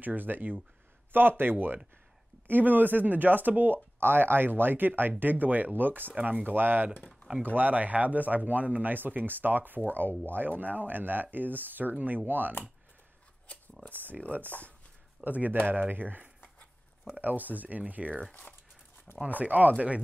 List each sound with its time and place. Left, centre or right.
0.0 s speech: right
10.6 s speech: right
13.9 s speech: right
15.2 s speech: right
19.2 s speech: right